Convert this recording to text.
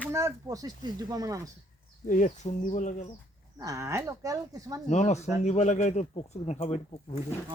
আপোনাৰ 25-30 জোপামান আম আছে। ইয়াত চূণ দিব লাগে অলপ। নাই, লোকেল কিছুমান। নহয়, চূণ দিব লাগে, এইটো পোক চোক নাখাব, এইটো পোক ধৰি।